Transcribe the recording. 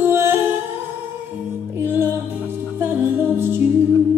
I'd be lost if I lost you.